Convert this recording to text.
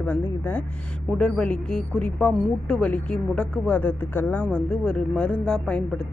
வந்து இதை உடல் வலிக்கு, குறிப்பாக மூட்டு வலிக்கு, முடக்குவாதத்துக்கெல்லாம் வந்து ஒரு மருந்தாக பயன்படுத்த.